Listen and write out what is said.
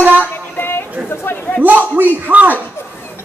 That what we had.